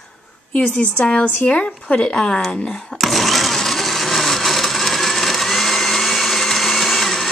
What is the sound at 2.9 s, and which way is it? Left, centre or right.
Blender, centre.